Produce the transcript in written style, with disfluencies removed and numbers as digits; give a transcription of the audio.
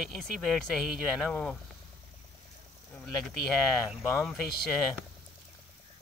इसी बेट से ही जो है ना वो लगती है बॉम फिश।